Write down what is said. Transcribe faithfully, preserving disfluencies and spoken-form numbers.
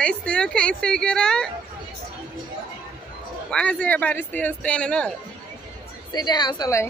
They still can't figure it out? Why is everybody still standing up? Sit down, Soleil.